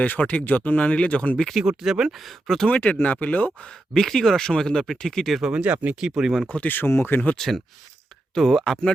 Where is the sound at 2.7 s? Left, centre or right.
Left.